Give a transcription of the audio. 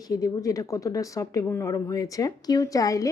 দেখিয়ে দেবো যে এটা কতটা সফট এবং নরম হয়েছে। কেউ চাইলে।